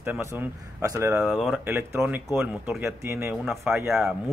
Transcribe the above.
Es un acelerador electrónico, el motor ya tiene una falla muy